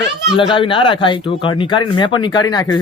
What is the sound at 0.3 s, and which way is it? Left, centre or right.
Speech, left.